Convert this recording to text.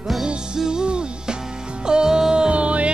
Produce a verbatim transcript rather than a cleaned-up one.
But soon, oh.